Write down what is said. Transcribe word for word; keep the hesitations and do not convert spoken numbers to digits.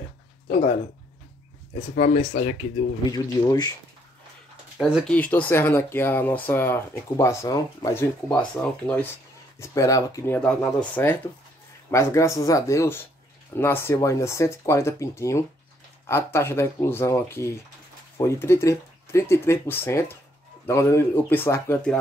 Então, galera, essa foi a mensagem aqui do vídeo de hoje. Mas aqui estou encerrando aqui a nossa incubação, mais uma incubação que nós esperava que não ia dar nada certo, mas graças a Deus nasceu ainda cento e quarenta pintinhos. A taxa da eclosão aqui foi de trinta e três, trinta e três por cento. Da onde eu pensava que eu ia tirar.